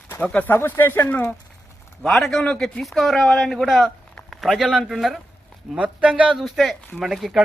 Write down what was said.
ఒక సబ్ స్టేషన్ను వాడకంలోకి తీసుకురావాలని కూడా ప్రజలు అంటున్నారు. మొత్తంగా చూస్తే మనకి ఇక్కడ.